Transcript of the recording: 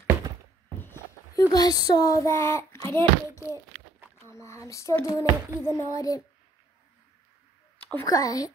You guys saw that. I didn't make it. I'm still doing it, even though I didn't. Okay.